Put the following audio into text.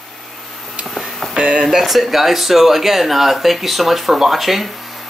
And that's it, guys. So again, thank you so much for watching.